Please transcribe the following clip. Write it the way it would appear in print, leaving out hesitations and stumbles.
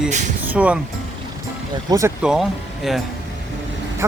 수원 고색동.